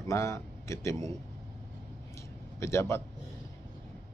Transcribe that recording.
Pernah ketemu pejabat.